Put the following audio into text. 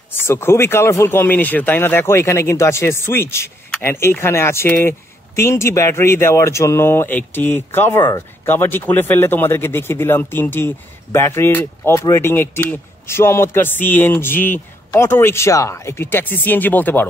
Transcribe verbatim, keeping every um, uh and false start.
So খুবই colourful combination, তাই না? দেখো, এখানে কিন্তু আছে সুইচ এন্ড এইখানে আছে তিনটি ব্যাটারি দেওয়ার জন্য একটি কভার। কভারটি খুলে ফেললে তোমাদেরকে দেখিয়ে দিলাম তিনটি ব্যাটারির অপারেটিং একটি চমৎকার CNG auto rickshaw, একটি ট্যাক্সি সিএনজি বলতে পারো।